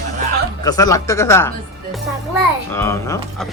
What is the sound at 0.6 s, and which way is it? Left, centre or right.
Speech, centre.